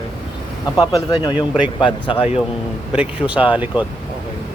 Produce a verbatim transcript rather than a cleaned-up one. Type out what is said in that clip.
Ang papalitan nyo, yung brake pad saka yung brake shoe sa likod. Okay.